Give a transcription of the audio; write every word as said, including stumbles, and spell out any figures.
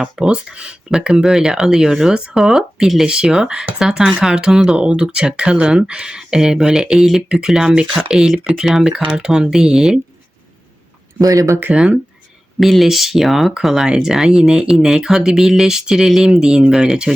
Yapboz. Bakın böyle alıyoruz. Hop, birleşiyor. Zaten kartonu da oldukça kalın. Ee, böyle eğilip bükülen bir eğilip bükülen bir karton değil. Böyle bakın birleşiyor kolayca. Yine inek. Hadi birleştirelim deyin böyle.